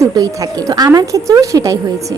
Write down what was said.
দুটোই থাকে। তো আমার ক্ষেত্রেও সেটাই হয়েছে।